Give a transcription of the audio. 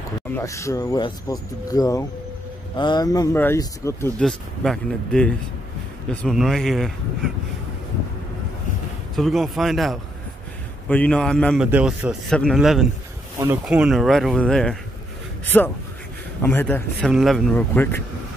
I'm not sure where I'm supposed to go. I remember I used to go through this back in the days. This one right here. So we're gonna find out. But you know, I remember there was a 7-Eleven on the corner right over there. So I'm gonna hit that 7-Eleven real quick.